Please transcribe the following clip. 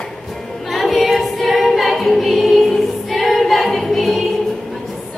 My mirror staring back at me, staring back at me. I'm just